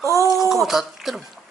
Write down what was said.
한꺼번에 다 때려.